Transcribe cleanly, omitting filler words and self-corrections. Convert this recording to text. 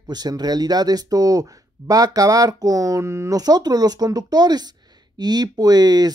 Pues en realidad esto va a acabar con nosotros los conductores y pues.